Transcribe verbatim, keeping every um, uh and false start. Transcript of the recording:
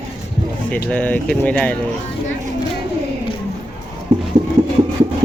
หมดสิทธิ์เลยขึ้นไม่ได้เลย